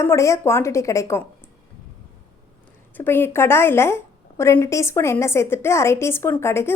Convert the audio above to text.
குழம்புடைய quantity கிடைக்கும். இப்போ கடாயில் ஒரு 2 டீஸ்பூன் எண்ணெய் சேர்த்துட்டு அரை டீஸ்பூன் கடுகு,